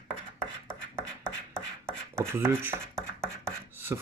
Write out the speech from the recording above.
33.